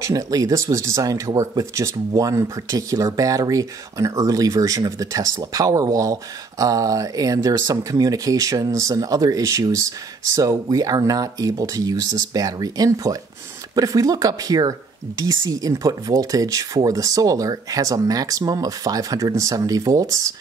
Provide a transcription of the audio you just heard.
Fortunately, this was designed to work with just one particular battery, an early version of the Tesla Powerwall, and there's some communications and other issues, so we are not able to use this battery input. But if we look up here, DC input voltage for the solar has a maximum of 570 volts.